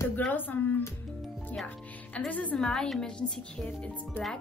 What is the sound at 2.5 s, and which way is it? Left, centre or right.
Speech, centre.